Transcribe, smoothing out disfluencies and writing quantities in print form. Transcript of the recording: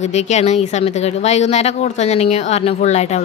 പകുതിയൊക്കെയാണ് ഈ സമയത്ത് കഴിക്കുക. വൈകുന്നേരമൊക്കെ കൊടുത്തു കഴിഞ്ഞിട്ടുണ്ടെങ്കിൽ ഒരെണ്ണം ഫുള്ളായിട്ട് അവൾ.